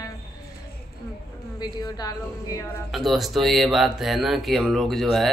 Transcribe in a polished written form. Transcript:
Video डालूंगी। और दोस्तों ये बात है ना कि हम लोग जो है।